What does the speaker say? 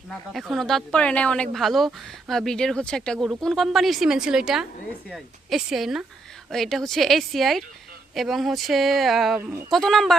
এখনো দাঁত পড়ে নাই। অনেক ভালো ব্রিডের হচ্ছে একটা গরু। কোন কোম্পানির সিমেন্ট ছিল এটা? এসিআই না? এটা হচ্ছে এসিআই। এবং হচ্ছে কত নাম্বার?